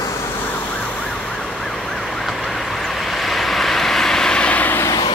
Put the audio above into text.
(no speech)